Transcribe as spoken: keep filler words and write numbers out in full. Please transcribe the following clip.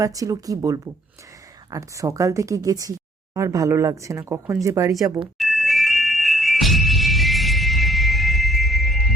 পাচ্ছিল কি বলবো। আর সকাল থেকে গেছি, আর ভালো লাগছে না, কখন যে বাড়ি যাব।